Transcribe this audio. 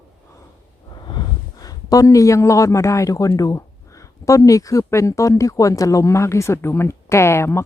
ต้นนี้ยังรอดมาได้ทุกคนดู ต้นนี้คือเป็นต้นที่ควรจะล้มมากที่สุดดูมันแก่